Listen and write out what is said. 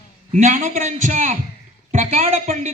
ज्ञानोबरांच्या प्रकाड Pandit.